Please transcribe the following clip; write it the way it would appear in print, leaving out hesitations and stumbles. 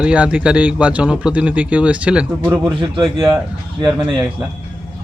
আধিকারিক বা জনপ্রতিনিধি কেউ এসেছিলেন? তো পুরো পরিষদ গিয়া চেয়ারম্যানে গেছিলাম।